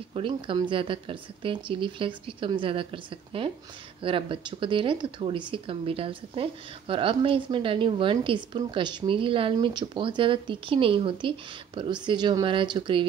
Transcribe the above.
According कम ज़्यादा कर सकते हैं, चिली फ्लेक्स भी कम ज़्यादा कर सकते हैं। अगर आप बच्चों को दे रहे हैं तो थोड़ी सी कम भी डाल सकते हैं। और अब मैं इसमें डाली 1 टीस्पून कश्मीरी लाल मिर्च, जो बहुत ज़्यादा तीखी नहीं होती, पर उससे जो हमारा जो ग्रेवी।